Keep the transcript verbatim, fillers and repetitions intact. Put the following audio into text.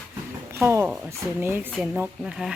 พ่อเสียเนกเสียนกนะคะ